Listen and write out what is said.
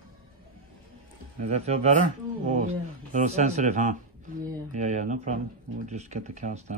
Does that feel better? Oh, yeah. A little sensitive, huh? Yeah. Yeah, no problem. We'll just get the cast out.